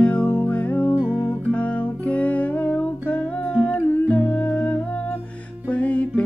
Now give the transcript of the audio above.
วแววข่าวแก้วกันดา ไปเป